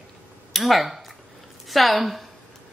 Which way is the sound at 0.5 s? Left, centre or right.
Centre.